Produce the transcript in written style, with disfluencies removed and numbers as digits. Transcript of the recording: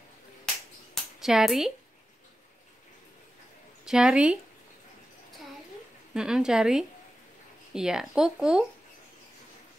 Jari. Jari. Jari. Jari. Iya, kuku.